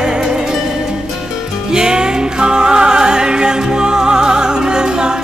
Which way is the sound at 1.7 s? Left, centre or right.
Centre.